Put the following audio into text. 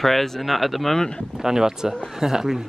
Prayers and that at the moment. Dhanyavad, sir.